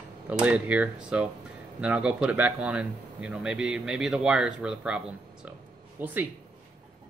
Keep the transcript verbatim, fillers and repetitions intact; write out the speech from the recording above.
the lid here. So and then I'll go put it back on, and you know, maybe maybe the wires were the problem. So we'll see.